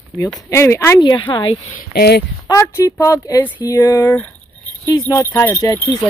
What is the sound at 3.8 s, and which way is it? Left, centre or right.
Speech, left.